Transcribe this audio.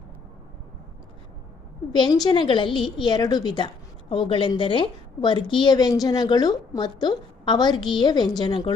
ವ್ಯಂಜನಗಳಲ್ಲಿ ಎರಡು ವಿಧ. ಅವುಗಳೆಂದರೆ ವರ್ಗೀಯ ವ್ಯಂಜನಗಳು ಮತ್ತು ಅವರ್ಗೀಯ ವ್ಯಂಜನಗಳು.